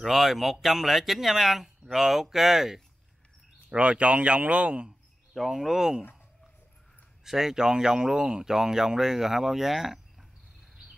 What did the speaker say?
Rồi 109 nha mấy anh. Rồi ok. Rồi tròn vòng luôn. Tròn luôn. Xây tròn vòng luôn, tròn vòng đi rồi hả báo giá.